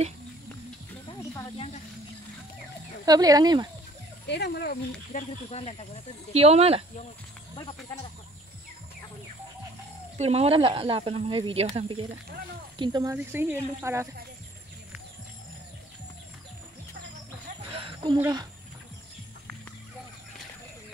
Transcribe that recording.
Habule erang ma. Tiyo mala. Pírmang odém lapénam video sampi kela. Kintu maji sing helu ara. Kumura.